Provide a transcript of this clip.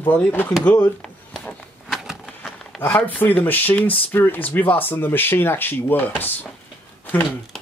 Buddy, looking good. Hopefully the machine spirit is with us and the machine actually works.